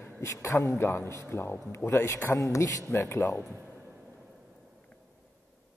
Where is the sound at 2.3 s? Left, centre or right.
Left.